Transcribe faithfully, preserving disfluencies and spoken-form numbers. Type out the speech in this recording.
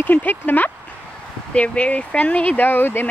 You can pick them up. They're very friendly, though they